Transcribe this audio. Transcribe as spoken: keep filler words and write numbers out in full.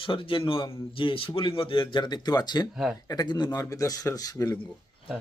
যে ন- যে শিবলিঙ্গ যে- যারা দেখতে পাচ্ছেন, হ্যাঁ। এটা কিন্তু নর্মদেশ্বর শিবলিঙ্গ। হ্যাঁ।